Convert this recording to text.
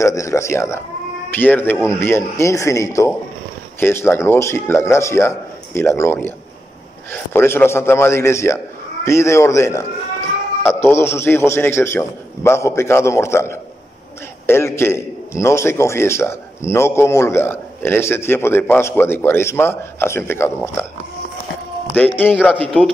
Desgraciada. Pierde un bien infinito que es la gracia y la gloria. Por eso la Santa Madre Iglesia pide y ordena a todos sus hijos sin excepción, bajo pecado mortal. El que no se confiesa, no comulga en este tiempo de Pascua, de Cuaresma, hace un pecado mortal. De ingratitud.